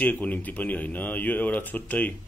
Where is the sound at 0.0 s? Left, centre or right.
Left.